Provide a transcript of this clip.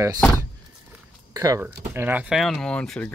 Cover. And I found one for the